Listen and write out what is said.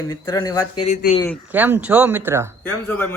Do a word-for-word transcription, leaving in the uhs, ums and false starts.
મિત્રની વાત કરી હતી, કેમ છો મિત્ર? કેમ છો ભાઈ?